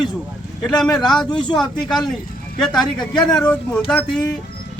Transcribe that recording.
એટલે અમે રાહ જોઈશું આવતીકાલની કે તારીખ 11ના રોજ મોંધાથી.